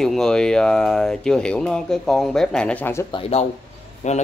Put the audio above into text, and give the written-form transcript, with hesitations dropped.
Nhiều người chưa hiểu nó cái con bếp này nó sản xuất tại đâu. Nên nó.